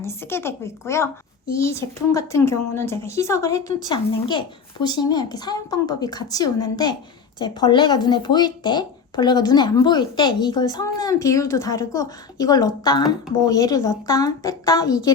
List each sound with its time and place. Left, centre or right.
0.0 s speech: centre